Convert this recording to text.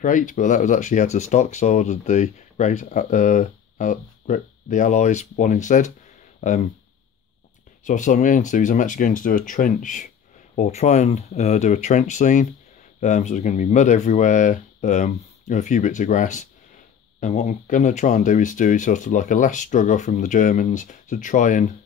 Crate, but that was actually out of stock, so I ordered the Allies one instead. So what I'm going to do is I'm actually going to do a trench, or try and do a trench scene. So there's going to be mud everywhere, a few bits of grass, and what I'm going to try and do is do sort of like a last struggle from the Germans to try and